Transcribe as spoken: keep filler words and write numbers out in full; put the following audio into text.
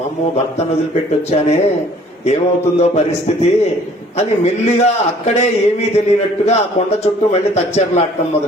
అమ్మో భర్తను వదిలిపెట్టి వచ్చానే, ఏమవుతుందో పరిస్థితి అని మెల్లిగా అక్కడే ఏమీ తెలియనట్టుగా ఆ కొండ చుట్టూ మళ్ళీ తచ్చెర్లాడటం మొదలు.